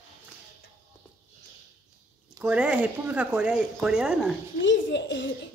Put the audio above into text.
Coreia, República Coreana?